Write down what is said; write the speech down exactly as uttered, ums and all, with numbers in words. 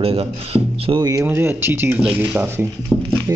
सो ये मुझे अच्छी चीज़ लगी काफ़ी।